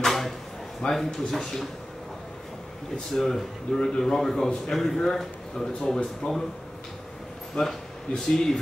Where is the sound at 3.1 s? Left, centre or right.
Centre.